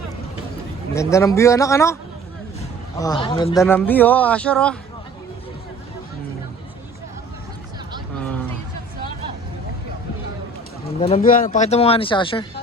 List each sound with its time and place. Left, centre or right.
0.9 s speech: centre
8.2 s a sound: centre
11.0 s speech: centre